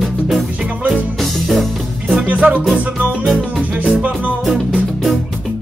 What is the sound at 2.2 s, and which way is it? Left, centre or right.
Music, right.